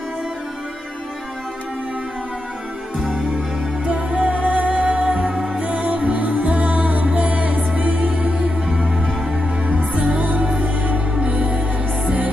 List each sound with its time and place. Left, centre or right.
3.0 s music: centre
3.3 s music: right
9.7 s music: right
11.1 s music: right